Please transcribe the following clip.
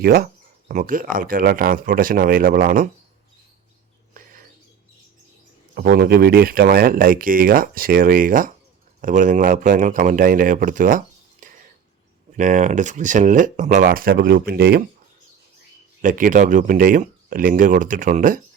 നമുക്ക് ആൾ Kerala transportation available ആണ്. അപ്പോൾ നിങ്ങൾക്ക് വീഡിയോ ഇഷ്ടമായാൽ ലൈക്ക് ചെയ്യുക, ഷെയർ ചെയ്യുക. അതുപോലെ നിങ്ങളുടെ അഭിപ്രായങ്ങൾ കമൻറ്റായി രേഖപ്പെടുത്തുക. പിന്നെ ഡിസ്ക്രിപ്ഷനിൽ നമ്മളെ വാട്സാപ്പ് ഗ്രൂപ്പിന്റെയും ലക്കി ഡ്രോ ഗ്രൂപ്പിന്റെയും ലിങ്ക് കൊടുത്തിട്ടുണ്ട്.